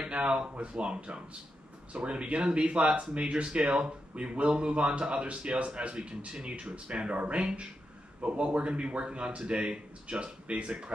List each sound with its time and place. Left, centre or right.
0.0 s speech: right